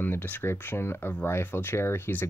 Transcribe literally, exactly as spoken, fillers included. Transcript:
In the description of Rifle Chair. He's a